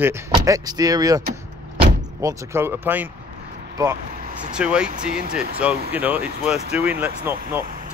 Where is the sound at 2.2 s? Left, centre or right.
Centre.